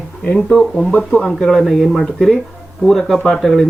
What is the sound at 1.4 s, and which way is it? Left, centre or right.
Speech, centre.